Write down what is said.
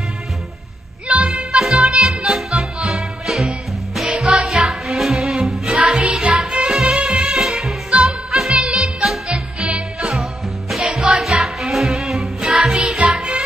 Los pastores no son hombres. Llegó ya Navidad. Son angelitos del cielo. Llegó ya Navidad.